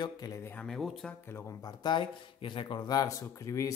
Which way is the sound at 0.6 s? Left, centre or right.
Centre.